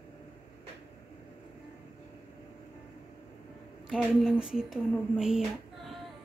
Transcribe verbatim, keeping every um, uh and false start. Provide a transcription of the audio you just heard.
Kain lang Seaton, huwag mahiya.